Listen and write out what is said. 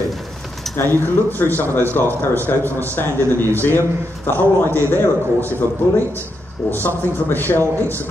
Now you can look through some of those glass periscopes on a stand in the museum. The whole idea there, of course, if a bullet or something from a shell hits the